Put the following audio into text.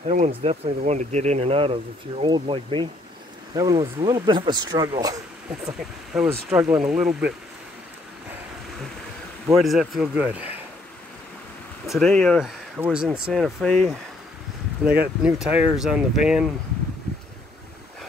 That one's definitely the one to get in and out of if you're old like me. That one was a little bit of a struggle. I was struggling a little bit. Boy, does that feel good. Today I was in Santa Fe and I got new tires on the van.